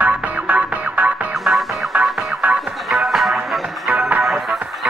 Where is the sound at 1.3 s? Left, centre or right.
Centre.